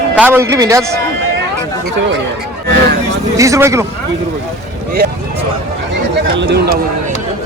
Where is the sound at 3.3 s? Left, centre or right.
Centre.